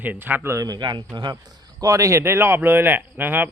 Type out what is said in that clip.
เห็นชัดเลยเหมือนกันนะครับ ก็ได้เห็นได้รอบเลยแหละนะครับ